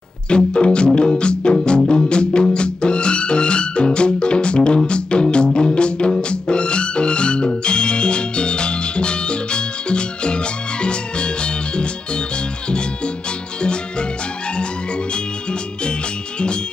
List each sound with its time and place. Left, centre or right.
0.5 s music: left